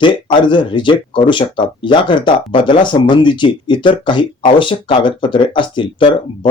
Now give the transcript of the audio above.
ते अर्ज रिजेक्ट करू शकतात. याकरिता बदलासंबंधीची इतर काही आवश्यक कागदपत्रे असतील तर.